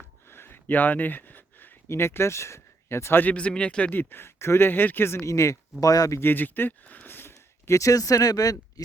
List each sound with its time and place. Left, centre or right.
0.3 s a sound: left
1.9 s speech: left
3.3 s speech: centre
3.9 s speech: left
5.8 s speech: left
6.1 s speech: left
7.7 s speech: left